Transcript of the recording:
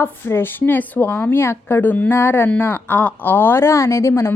ఆ ఫ్రెష్నెస్, స్వామి అక్కడ ఉన్నారన్న ఆ ఆరా అనేది మనం.